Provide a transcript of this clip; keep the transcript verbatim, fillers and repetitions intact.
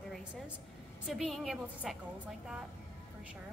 The races. So being able to set goals like that, for sure.